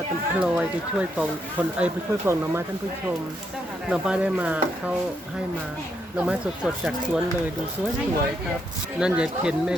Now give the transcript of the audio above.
พลอยไปช่วยปองคนไอไปช่วยปองหน่อไม้ท่านผู้ชม หน่อไม้ได้มาเขาให้มาหน่อไม้สดๆจากสวนเลยดูสวยๆครับ นั่นยายเพ็ญแม่